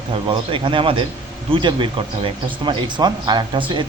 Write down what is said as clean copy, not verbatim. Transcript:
হবে বলো তো? এখানে আমাদের দুইটা বের করতে হবে, একটা হচ্ছে তোমার এক্স ওয়ান আর একটা হচ্ছে।